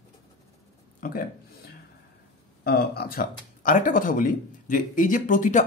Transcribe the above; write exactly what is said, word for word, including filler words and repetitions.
ওকে, আচ্ছা, আরেকটা কথা বলি যে এই যে প্রতিটা